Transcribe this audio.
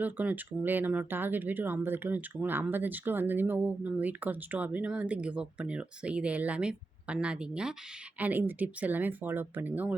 இருக்குன்னு வச்சுக்கோங்களேன், நம்மளோட டார்கெட் வெயிட் ஒரு 50 கிலோன்னு வச்சுக்கோங்களேன். 55 கிலோ வந்ததுமே ஓ நம்ம வெயிட் குறைச்சிட்டோம் அப்படின்னு நம்ம வந்து கிவ் அப் பண்ணிடுவோம். ஸோ இதை எல்லாமே பண்ணாதீங்க. அண்ட் இந்த டிப்ஸ் எல்லாமே ஃபாலோ பண்ணுங்கள். உங்களுக்கு.